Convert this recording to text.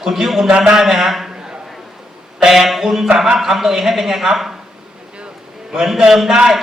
คุณคิดว่าคุณทำได้ไหมฮะ แต่คุณสามารถทำตัวเองให้เป็นไงครับ เหมือนเดิมได้